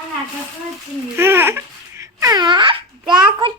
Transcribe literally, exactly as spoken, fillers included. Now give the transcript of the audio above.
నా కోసం వచ్చింది. బ్లాక్.